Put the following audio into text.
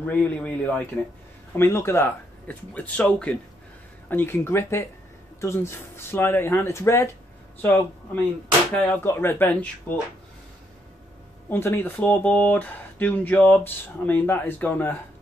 Really, really liking it. I mean, look at that. It's soaking, and you can grip it. It doesn't slide out your hand. It's red, so, I mean, okay, I've got a red bench, but underneath the floorboard, doing jobs, I mean, that is gonna